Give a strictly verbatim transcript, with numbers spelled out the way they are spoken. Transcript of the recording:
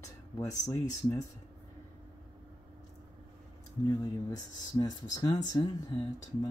West Ladysmith, near Ladysmith, Wisconsin, at